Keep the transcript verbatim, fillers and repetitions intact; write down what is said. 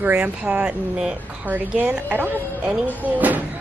Grandpa knit cardigan. I don't have anything.